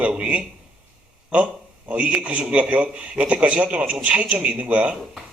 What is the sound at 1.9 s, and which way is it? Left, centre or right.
A man's voice, right.